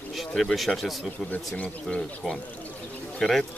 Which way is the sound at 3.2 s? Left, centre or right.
Centre.